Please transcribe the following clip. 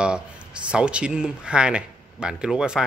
692 này, bản kết nối wifi.